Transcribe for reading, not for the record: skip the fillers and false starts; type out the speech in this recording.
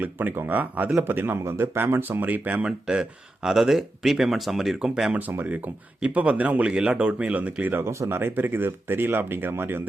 Click பண்ணிக்கோங்க. அதில் பார்த்தீங்கன்னா நமக்கு வந்து payment summary, payment அதாவது pre payment summary இருக்கும், பேமெண்ட் சம்மரி இருக்கும். இப்போ பார்த்தீங்கன்னா உங்களுக்கு எல்லா டவுட்டுமே இதில் வந்து கிளியர் ஆகும். ஸோ நிறைய பேருக்கு இது தெரியல அப்படிங்கிற மாதிரி வந்து.